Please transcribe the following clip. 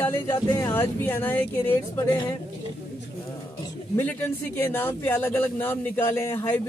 डाले जाते हैं। आज भी एनआईए के रेट्स पड़े हैं, मिलिटेंसी के नाम पे अलग अलग नाम निकाले हैं, हाई।